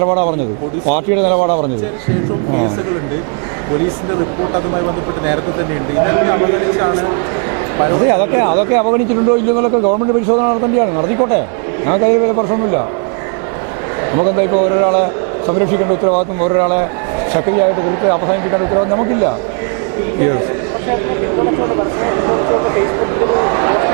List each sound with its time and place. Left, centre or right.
0.0 s a man's voice: right
1.1 s a man's voice: right
1.4 s a man's voice: right
4.5 s a man's voice: right
9.7 s a man's voice: right
14.1 s a man's voice: right
20.9 s speech: right